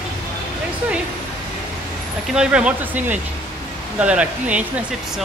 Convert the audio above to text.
É isso aí. Aqui na Oliver Motors assim, cliente. Galera, cliente na recepção.